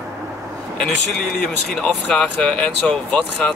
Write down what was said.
En nu zullen jullie je misschien afvragen, Enzo, wat gaat